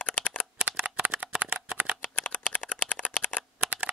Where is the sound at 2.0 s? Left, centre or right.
Left.